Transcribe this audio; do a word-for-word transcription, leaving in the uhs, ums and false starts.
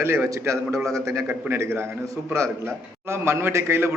வச்சுட்டு அது மட்டும் இல்லாத தனியாக கட் பண்ணி எடுக்கிறாங்கன்னு சூப்பராக இருக்குல்ல. மண்வெட்டி கையில்.